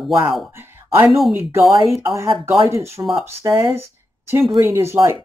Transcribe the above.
Wow. I normally guide. I have guidance from upstairs. Tim Greene is like